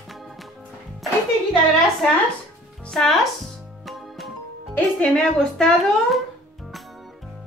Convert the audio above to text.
Este quita grasas, SAS. Este me ha gustado.